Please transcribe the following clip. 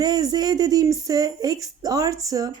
Z dediğimizse x artı.